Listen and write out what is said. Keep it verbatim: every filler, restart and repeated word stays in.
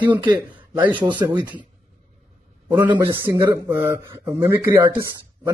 ही उनके live show से हुई थी। उन्होंने मुझे singer, mimicry artist.